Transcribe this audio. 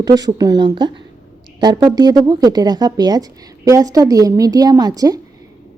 দুটো শুকনো লঙ্কা। তারপর দিয়ে দেবো কেটে রাখা পেঁয়াজ। পেঁয়াজটা দিয়ে মিডিয়াম আঁচে।